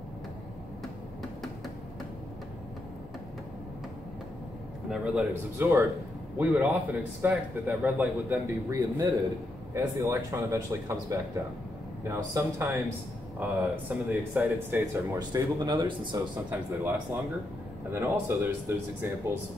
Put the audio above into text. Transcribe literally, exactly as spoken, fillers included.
And that red light is absorbed. We would often expect that that red light would then be re-emitted as the electron eventually comes back down. Now, sometimes uh, some of the excited states are more stable than others, and so sometimes they last longer. And then also there's, there's examples.